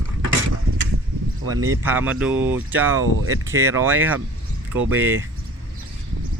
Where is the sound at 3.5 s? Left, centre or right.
Centre.